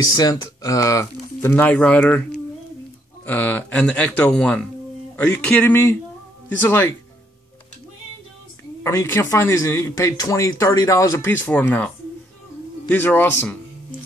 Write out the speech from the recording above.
Sent the Nightrider and the Ecto-1. Are you kidding me? These are like, I mean, you can't find these. You can pay $20, $30 a piece for them now. These are awesome.